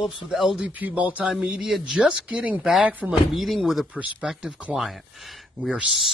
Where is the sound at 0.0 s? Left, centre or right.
Centre.